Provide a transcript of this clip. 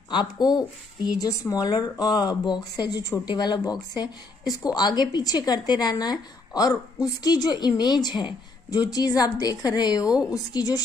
आपको ये जो स्मॉलर बॉक्स है, जो छोटे वाला बॉक्स है, इसको आगे पीछे करते रहना है और उसकी जो इमेज है, जो चीज आप देख रहे हो उसकी जो।